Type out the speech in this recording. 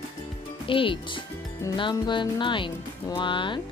8. Number 9. 1,